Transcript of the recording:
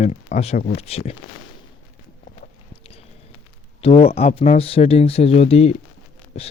আশা করছি। তো আপনার সেটিংসে যদি